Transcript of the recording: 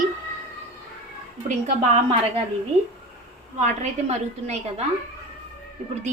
ఇప్పుడు ఇంకా బాగా మరగాలి ఇవి. వాటర్ అయితే మరుగుతున్నాయి కదా. ఇప్పుడు.